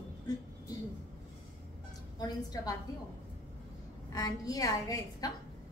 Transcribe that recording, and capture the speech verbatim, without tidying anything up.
অরেঞ্জটা বাদ দিও। एंड ये आएगा इसका।